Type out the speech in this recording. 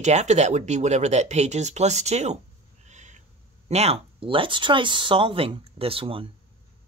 After that would be whatever that page is plus 2. Now, let's try solving this one.